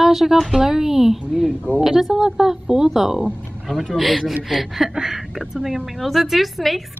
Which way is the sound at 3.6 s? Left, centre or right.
Centre.